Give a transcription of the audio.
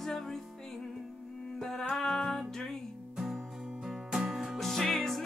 Everything that I dream. Well, she's